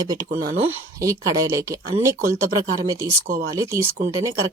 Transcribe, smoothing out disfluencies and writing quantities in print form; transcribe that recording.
పెట్టుకున్నాను. ఈ కడాయిలోకి అన్ని కొలత ప్రకారమే తీసుకోవాలి, తీసుకుంటేనే కరెక్ట్.